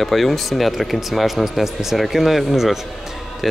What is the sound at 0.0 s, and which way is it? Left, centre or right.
Speech, centre.